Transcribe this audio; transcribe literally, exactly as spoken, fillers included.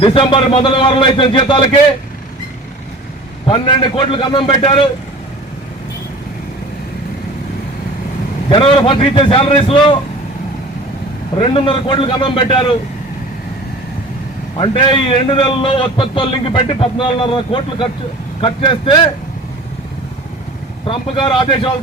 December మొదటి వారంలో ఇచ్చిన జీతాలకి పన్నెండు కోట్లకు అన్నం పెట్టారు. జనవరి ఫస్ట్ ఇచ్చే శాలరీస్ లో రెండున్నర కోట్లకు అన్నం పెట్టారు. అంటే ఈ రెండు నెలల్లో ఉత్పత్తులు లింక్ పెట్టి పద్నాలుగున్నర కోట్లు ఖర్చు ఖర్చు చేస్తే ట్రంప్ గారు ఆదేశాలు.